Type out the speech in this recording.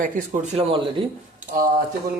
Practice করছিলাম already. ত্রিকোণ।